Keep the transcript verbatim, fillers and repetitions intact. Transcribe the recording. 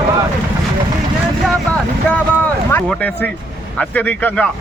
ఓటేసి అత్యధికంగా.